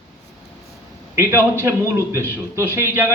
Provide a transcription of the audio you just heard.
এটা হচ্ছে মূল উদ্দেশ্য। তো সেই জায়গায়।